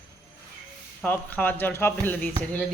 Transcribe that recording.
সব খাওয়ার জল সব ঢেলে দিয়েছে, ঢেলে।